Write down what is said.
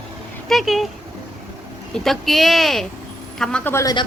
এটা কে? এটা কে? ঠাম্মাকে বলো।